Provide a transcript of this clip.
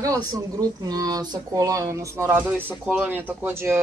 Pomagala sam grupno sa odnosno radovi sa kolonije takođe.